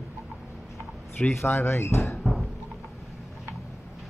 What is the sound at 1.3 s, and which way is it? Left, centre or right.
Speech, left.